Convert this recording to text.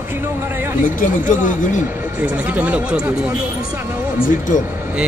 Kuna kitu amekutoa kwenye golini. Kuna kitu ameenda kutoa golini. Mzito.